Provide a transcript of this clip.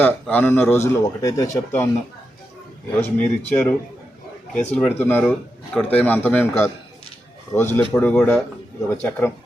రానున్న రోజుల్లో ఒకటైతే చెప్తా ఉన్నా, ఈరోజు మీరు ఇచ్చారు, కేసులు పెడుతున్నారు, ఇక్కడితో ఏం అంతమేం కాదు. రోజులు ఎప్పుడు కూడా ఇది ఒక చక్రం.